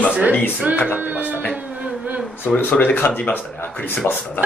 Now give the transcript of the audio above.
マスのリースがかかってましたね。それで感じましたね。あ、クリスマスだな。